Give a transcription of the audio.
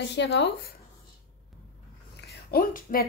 Hier rauf. Und werde